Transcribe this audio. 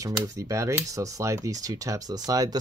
Remove the battery, so slide these two tabs to the side.